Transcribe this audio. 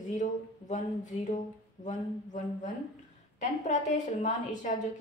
0 1 0 1 1 1। 10th पर आते हैं सलमान इरशाद, जो कि।